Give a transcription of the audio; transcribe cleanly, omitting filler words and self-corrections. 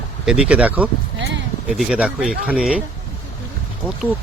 এদিকে দেখো, এদিকে দেখো, এখানে কত।